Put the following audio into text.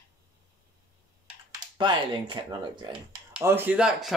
Baling technology. Obviously that.